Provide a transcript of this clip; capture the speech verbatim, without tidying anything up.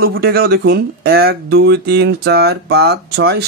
ফুটে গেল দেখুন, এক দুই তিন চার পাঁচ ছয়।